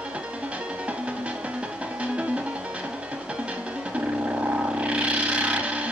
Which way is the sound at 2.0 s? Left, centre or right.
Right.